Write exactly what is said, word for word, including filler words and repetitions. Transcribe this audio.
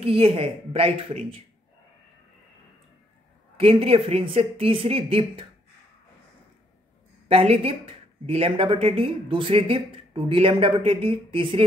कि ये है ब्राइट फ्रिंज, केंद्रीय फ्रिंज से तीसरी दीप्त, पहली दीप्त डी लैम्डा बटे डी, दूसरी दीप्त to D lambda बटे डी, तीसरी।